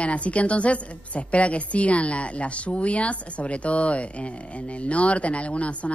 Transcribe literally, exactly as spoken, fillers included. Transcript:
Así que entonces se espera que sigan la, las lluvias, sobre todo en, en el norte, en algunas zonas.